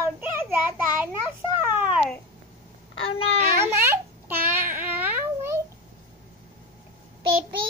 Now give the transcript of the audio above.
There's a dinosaur. Oh no. Baby.